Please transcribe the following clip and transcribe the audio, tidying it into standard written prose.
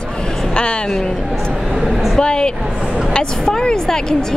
But as far as that continues,